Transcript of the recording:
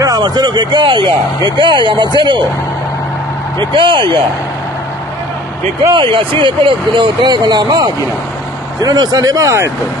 Marcelo, que caiga, Marcelo, que caiga, que caiga, así después lo trae con la máquina, si no, no sale más esto.